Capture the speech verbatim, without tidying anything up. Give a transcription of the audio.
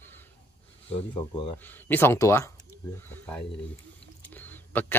เออที่สองตัวกัน มีสองตัว เนี่ยปลาเลย ปากกา